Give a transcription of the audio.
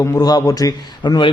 முருகா போற்றி அப்படின்னு.